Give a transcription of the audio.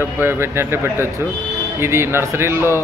పెట్టినట్లే పెట్టచ్చు. ఇది నర్సరీల్లో.